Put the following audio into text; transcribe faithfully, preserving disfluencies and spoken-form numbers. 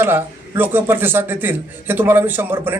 लोक प्रतिसाद देतील हे तुम्हाला मी शंभरपणे.